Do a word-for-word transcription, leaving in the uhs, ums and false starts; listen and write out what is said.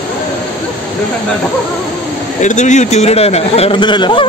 എടുത്ത് യൂട്യൂബിലിടാനാ, വേറൊന്നിനല്ല.